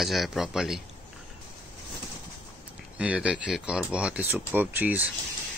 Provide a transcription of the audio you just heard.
जाए प्रॉपरली। ये देखिए एक और बहुत ही सुपर्ब चीज़।